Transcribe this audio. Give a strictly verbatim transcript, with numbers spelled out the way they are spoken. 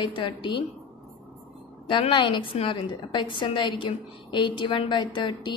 Thirteen ഇതാണ് nine X എന്ന് പറയുന്നത്. അപ്പോൾ എക്സ് എന്തായിരിക്കും? Eighty one by thirteen.